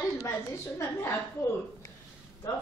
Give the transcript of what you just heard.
Μαζί σου να με ακούς. Το